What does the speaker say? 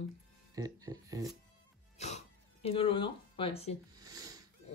Et Nolo, non? Ouais, si.